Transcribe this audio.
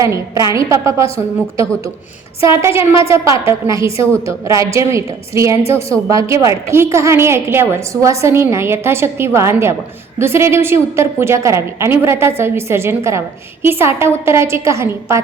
प्राणीपापापासून मुक्त होतो. साता जन्माचं पातक नाहीसं होतं, राज्य मिळतं, स्त्रियांचं सौभाग्य वाढतं. ही कहाणी ऐकल्यावर सुवासिनींना यथाशक्ती वाहन द्यावं. दुसऱ्या दिवशी उत्तर पूजा करावी आणि व्रताचं विसर्जन करावं. ही साटा उत्तराची कहाणी.